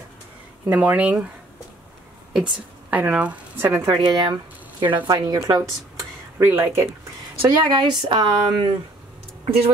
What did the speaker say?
In the morning, it's, I don't know, 7:30 a.m. You're not finding your clothes. Really like it. So yeah, guys, this was.